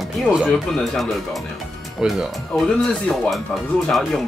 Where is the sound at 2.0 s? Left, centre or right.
Centre.